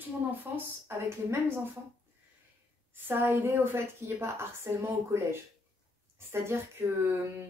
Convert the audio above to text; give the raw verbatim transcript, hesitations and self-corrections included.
Mon enfance avec les mêmes enfants, ça a aidé au fait qu'il n'y ait pas harcèlement au collège. C'est-à-dire que